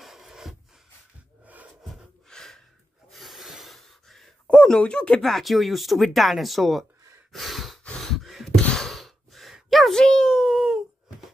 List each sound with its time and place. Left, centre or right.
0.0 s a sound: centre
1.4 s wood: centre
2.2 s gasp: centre
3.1 s snort: centre
4.5 s speech: centre
5.2 s speech: centre
7.3 s breathing: centre
7.8 s a sound: centre
8.5 s sigh: centre